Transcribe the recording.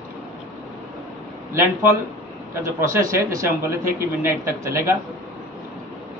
Landfall का जो process है, जैसे हम बोले थे कि मिडनाइट तक चलेगा।